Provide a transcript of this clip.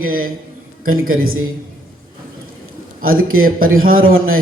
ಕನಿಕರಿಸಿ ಅದಕ್ಕೆ ಪರಿಹಾರವನ್ನು.